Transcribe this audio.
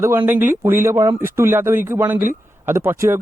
അത് വേണ്ടെങ്കിൽ പുളിയിലെ പഴം ഇഷ്ടമില്ലാത്തവർക്ക് വേണമെങ്കിൽ അത് പച്ച.